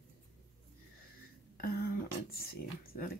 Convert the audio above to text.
Let's see. Is that a